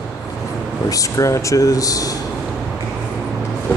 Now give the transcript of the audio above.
Or scratches.